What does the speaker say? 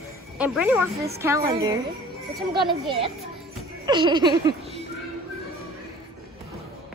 And Brittany wants this calendar. Which I'm gonna get.